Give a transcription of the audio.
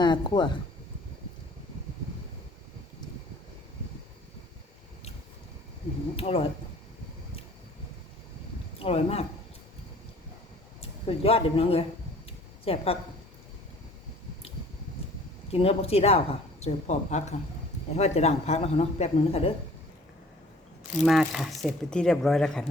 งาคั่ว อร่อย อร่อยมาก สุดยอดเดี๋ยวน้องเลย แซ่บคัก กินเนื้อผักชีลาวค่ะ เสิร์ฟพร้อมผักค่ะแต่ว่าจะล้างผักแล้วค่ะเนาะแป๊บนึงนะคะเด้อ มาค่ะ เสร็จไปที่เรียบร้อยแล้วค่ะ